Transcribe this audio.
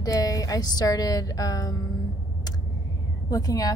Today I started looking